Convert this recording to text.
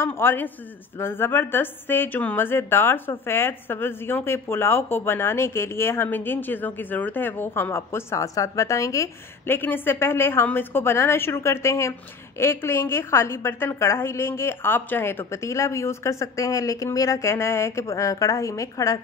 और इस ज़बरदस्त से जो मज़ेदार सफ़ेद सब्जियों के पुलाव को बनाने के लिए हमें जिन चीज़ों की ज़रूरत है वो हम आपको साथ साथ बताएंगे, लेकिन इससे पहले हम इसको बनाना शुरू करते हैं। एक लेंगे खाली बर्तन, कढ़ाई लेंगे। आप चाहें तो पतीला भी यूज़ कर सकते हैं, लेकिन मेरा कहना है कि कढ़ाई में खड़ा।